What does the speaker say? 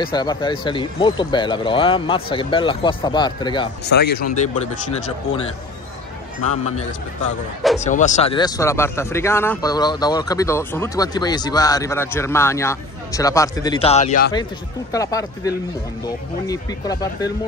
Questa è la parte della lì, molto bella però, eh? Mazza che bella qua sta parte, raga. Sarà che c'ho un debole per Cina e Giappone. Mamma mia che spettacolo. Siamo passati adesso alla parte africana. Poi da quello che ho capito sono tutti quanti i paesi, poi arriva la Germania, c'è la parte dell'Italia. Praticamente c'è tutta la parte del mondo, ogni piccola parte del mondo.